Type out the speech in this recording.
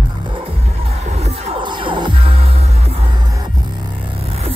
(no speech)